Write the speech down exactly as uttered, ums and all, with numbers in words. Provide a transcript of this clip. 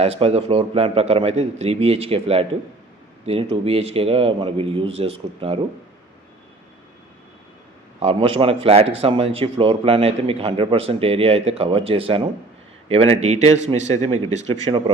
As per the floor plan ప్రకారం అయితే ఇది three BHK flat. దీన్ని టూ బిహెచ్కేగా మన వీళ్ళు యూజ్ చేసుకుంటున్నారు. ఆల్మోస్ట్ మనకు ఫ్లాట్కి సంబంధించి ఫ్లోర్ ప్లాన్ అయితే మీకు hundred percent area అయితే కవర్ చేశాను. ఏమైనా డీటెయిల్స్ మిస్ అయితే మీకు డిస్క్రిప్షన్లో.